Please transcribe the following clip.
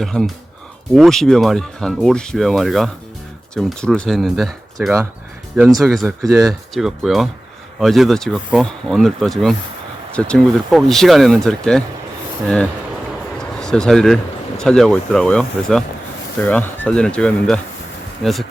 한 50여 마리, 한 50, 60여 마리가 지금 줄을 서 있는데 제가 연속해서 그제 찍었고요. 어제도 찍었고 오늘 또 지금 제 친구들 꼭 이 시간에는 저렇게 제 자리를 차지하고 있더라고요. 그래서 제가 사진을 찍었는데 녀석.